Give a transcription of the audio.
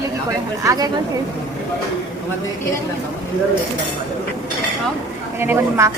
কি করে? আগে একবার খেয়েছি। এখানে এখন।